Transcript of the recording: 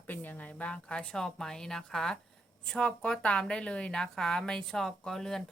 เป็นยังไงบ้างคะชอบไหมนะคะ ชอบก็ตามได้เลยนะคะ ไม่ชอบก็เลื่อน